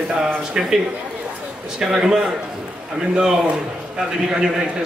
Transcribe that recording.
Eta azkenik, eskerrak eman, hemen dagoen talde bikain honek.